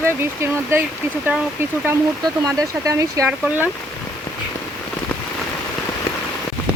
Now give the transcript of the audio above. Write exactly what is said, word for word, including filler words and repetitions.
বৃষ্টির মধ্যে কিছুটা কিছুটা মুহূর্ত তোমাদের সাথে আমি শেয়ার করলাম।